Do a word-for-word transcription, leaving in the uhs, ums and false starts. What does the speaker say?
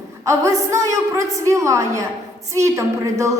А весною процвіла я, цвітом придолила.